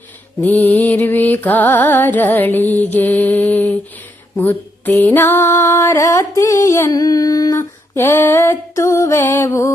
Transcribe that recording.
ನಿರ್ವಿಕಾರಳಿಗೆ ಮುತ್ತಿನಾರತಿಯನ್ನು ಎತ್ತುವೆವು.